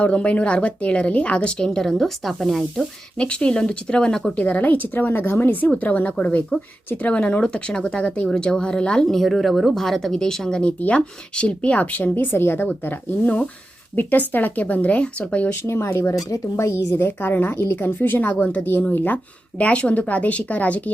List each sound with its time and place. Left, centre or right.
0.0 s speech: left
1.6 s speech: centre
3.2 s speech: left
4.4 s a woman's voice: left
5.5 s a woman's voice: left; by 9.0 s centre
9.0 s speech: centre
10.6 s speech: left
12.1 s a woman's voice: left
12.8 s a woman's voice: left
15.6 s speech: left
16.9 s a woman's voice: left